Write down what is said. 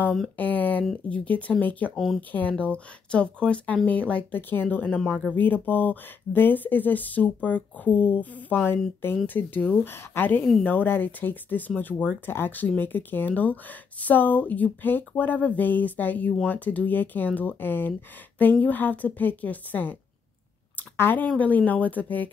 And you get to make your own candle. So of course I made like the candle in a margarita bowl. This is a super cool, fun thing to do. I didn't know that it takes this much work to actually make a candle. So you pick whatever vase that you want to do your candle in. Then you have to pick your scent. I didn't really know what to pick.